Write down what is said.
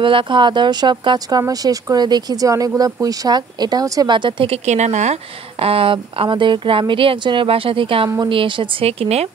বেলা খাওয়া দাওয়ার সব কাজকর্ম শেষ করে দেখি যে অনেকগুলো পুঁই শাক। এটা হচ্ছে বাজার থেকে কেনা না, আমাদের গ্রামেরই একজনের বাসা থেকে আম্মু নিয়ে এসেছে কিনে।